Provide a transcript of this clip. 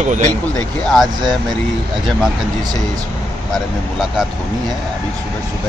बिल्कुल, देखिए आज मेरी अजय माकन जी से इस बारे में मुलाकात होनी है। अभी सुबह सुबह।